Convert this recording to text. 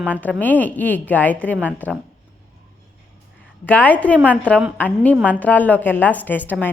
మంత్రమే ఈ గాయత్రి మంత్రం. గాయత్రి మంత్రం అన్ని మంత్రాల్లోకెల్లా శ్రేష్టమైన.